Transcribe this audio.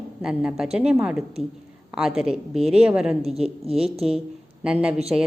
ನನ್ನ ಭಜನೆ ಮಾಡುತ್ತಿ, ಆದರೆ ಬೇರೆಯವರೊಂದಿಗೆ ಏಕೆ? ನನ್ನ ವಿಷಯ.